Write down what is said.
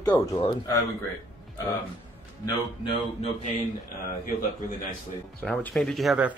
Go, Gerard. It went great. No pain. Healed up really nicely. So how much pain did you have after?